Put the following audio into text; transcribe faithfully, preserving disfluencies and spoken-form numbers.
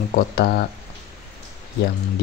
Kota yang.